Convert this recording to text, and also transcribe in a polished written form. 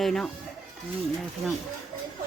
เลยเนาะ นี่เลยพี่น้อง